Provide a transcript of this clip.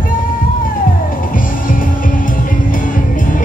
(no speech)